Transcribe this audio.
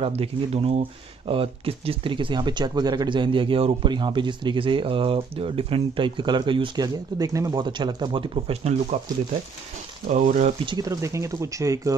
आप देखेंगे दोनों जिस तरीके से यहाँ पे चेक वगैरह का डिज़ाइन दिया गया और ऊपर यहाँ पे जिस तरीके से डिफरेंट टाइप के कलर का यूज़ किया गया, तो देखने में बहुत अच्छा लगता है, बहुत ही प्रोफेशनल लुक आपको देता है। और पीछे की तरफ देखेंगे तो कुछ एक